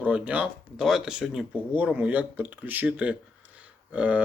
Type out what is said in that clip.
Доброго дня. Давайте сьогодні поговоримо, як підключити.